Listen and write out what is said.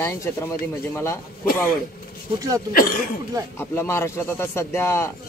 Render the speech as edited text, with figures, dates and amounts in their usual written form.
गायन क्षेत्रामध्ये म्हणजे मला खूप आवड आहे. कुठला तुमचा ग्रुप कुठला आहे? आपला महाराष्ट्रात आता सध्या.